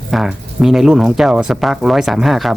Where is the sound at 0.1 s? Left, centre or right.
Centre.